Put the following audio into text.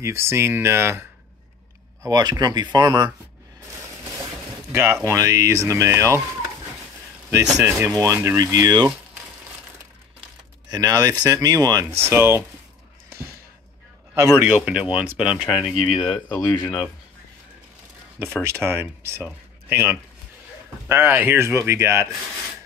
You've seen, I watched Grumpy Farmer got one of these in the mail. They sent him one to review. And now they've sent me one. So I've already opened it once, but I'm trying to give you the illusion of the first time. So hang on. All right, here's what we got.